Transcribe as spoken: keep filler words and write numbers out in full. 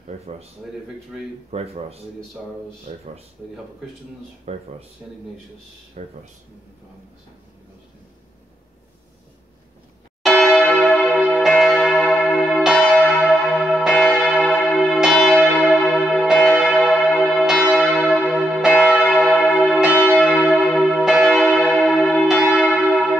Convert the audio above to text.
Pray for us. Our Lady of Victory, Pray for us. Our Lady of Sorrows, Pray for us. Lady Help of Christians, Pray for us. Saint Ignatius. Pray for us. In the name of the Father, the Son, and the Holy Ghost. Amen.